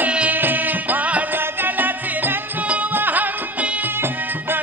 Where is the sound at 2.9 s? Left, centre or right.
Right.